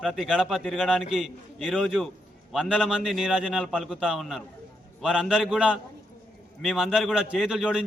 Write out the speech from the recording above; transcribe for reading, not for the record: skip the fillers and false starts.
ప్రతి గడప తిరగడానికి ఈరోజు వందల మంది నీరాజనాలు పలుకుతూ ఉన్నారు. వారందరికీ కూడా మేమందరూ కూడా చేతులు జోడించి.